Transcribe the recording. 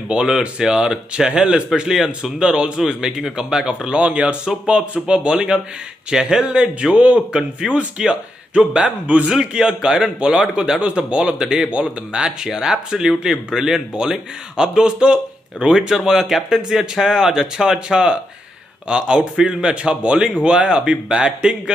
Bowlers यार, Chahal especially and Sundar also is making a comeback after long यार। Super super bowling यार। चहल ने जो कंफ्यूज किया, जो बैम्बुजल किया कायरन पोलार्ड को, that was the ball of the day, ball of the match यार। Absolutely brilliant bowling. अब दोस्तों रोहित शर्मा का कैप्टनसी अच्छा है, आज अच्छा अच्छा आउटफील्ड में अच्छा बॉलिंग हुआ है। अभी बैटिंग।